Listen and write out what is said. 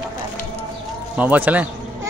मामा चलें।